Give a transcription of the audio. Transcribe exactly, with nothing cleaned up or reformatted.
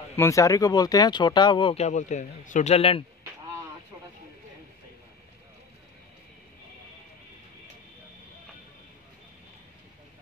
मुनस्यारी को बोलते हैं छोटा वो क्या बोलते हैं स्विट्जरलैंड। हाँ, छोटा।